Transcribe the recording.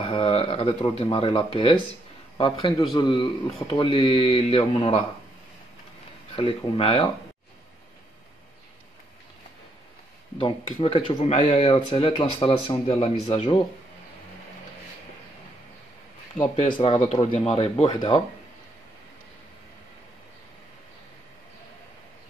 غادي ت redémarrer l'APS و après ندوزو للخطوة اللي من وراها. خليكم معايا. Donc كيف ما كتشوفوا معايا راه تسالات l'installation ديال la mise à jour. l'APS راه غادا ت redémarrer بوحدها.